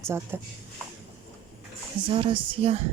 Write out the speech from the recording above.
Взяти. Зараз я.